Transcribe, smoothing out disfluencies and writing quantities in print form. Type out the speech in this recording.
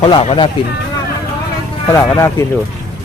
ข้าวหลามก็น่ากิน ข้าวหลามก็น่ากินอยู่